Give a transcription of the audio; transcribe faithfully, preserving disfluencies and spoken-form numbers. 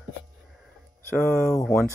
So once